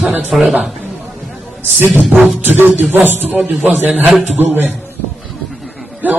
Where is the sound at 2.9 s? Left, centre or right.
Right.